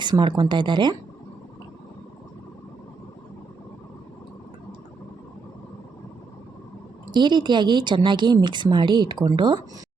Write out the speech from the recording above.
ಮಾಡ್ಕೊತಾ ಇದ್ದಾರೆ. ಈ ರೀತಿಯಾಗಿ ಚೆನ್ನಾಗಿ ಮಿಕ್ಸ್ ಮಾಡಿ ಇಟ್ಕೊಂಡು.